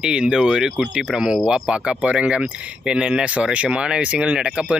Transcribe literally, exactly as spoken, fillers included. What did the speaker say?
இந்த ஒரு குட்டி ப்ரமோவாக பார்க்க போகிறேங்க. என்னென்ன சுவாரஸ்யமான விஷயங்கள் நடக்க.